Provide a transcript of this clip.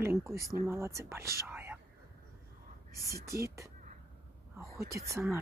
Маленькую снимала, це большая. Сидит, охотится на.